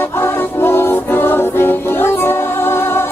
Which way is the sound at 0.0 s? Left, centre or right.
Left.